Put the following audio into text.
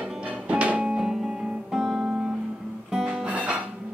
(no speech)